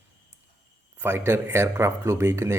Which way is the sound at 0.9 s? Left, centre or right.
Right.